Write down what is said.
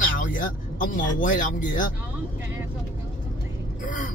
Nào vậy á? Ông mù hay là ông gì á? Có ca không có tiền.